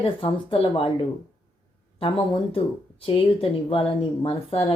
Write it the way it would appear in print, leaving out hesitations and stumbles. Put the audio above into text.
సంస్థల వాళ్ళు తమ వంతు చేయూతనివ్వాలని మనసారా.